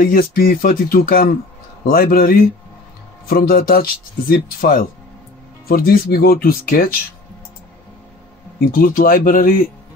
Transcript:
ESP32CAM library from the attached zipped file. For this we go to Sketch, Include Library,